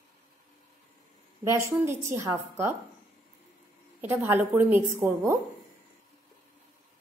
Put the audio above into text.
বেসন দিচ্ছি half cup. এটা ভালো করে মিক্স করব।